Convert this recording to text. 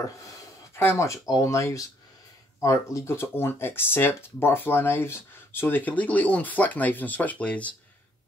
Pretty much all knives are legal to own except butterfly knives. So they can legally own flick knives and switchblades.